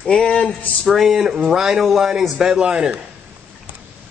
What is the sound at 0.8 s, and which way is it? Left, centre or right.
Speech, centre.